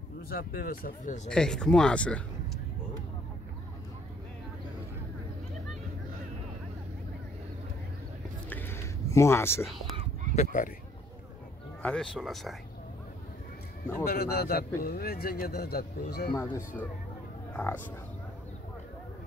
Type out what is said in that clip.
Non sapevo sta frase. Ecco, mo asa. Mo asa. Peppari. Adesso la sai. Una volta non la sapevi. Ma adesso asa.